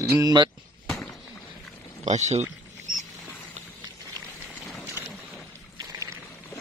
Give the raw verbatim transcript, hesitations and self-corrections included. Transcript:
Mít. Quá sướng.